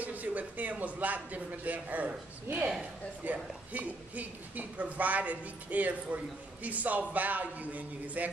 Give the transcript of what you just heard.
Relationship with him was a lot different than hers. Yeah. Yeah. He provided, he cared for you. He saw value in you. Is that